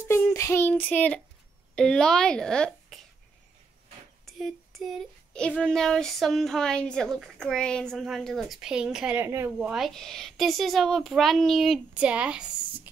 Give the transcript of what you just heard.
It's been painted lilac. Even though sometimes it looks grey and sometimes it looks pink, I don't know why. This is our brand new desk.